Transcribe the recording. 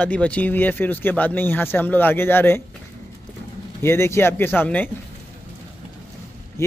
आधी बची हुई है। फिर उसके बाद में यहाँ से हम लोग आगे जा रहे हैं। ये देखिए आपके सामने। ये।